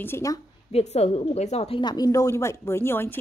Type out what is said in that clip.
Anh chị nhá. Việc sở hữu một cái giò thanh đạm Indo như vậy với nhiều anh chị.